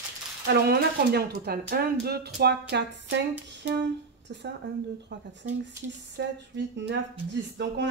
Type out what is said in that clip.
Alors, on en a combien au total? 1, 2, 3, 4, 5. C'est ça? 1, 2, 3, 4, 5, 6, 7, 8, 9, 10. Donc, on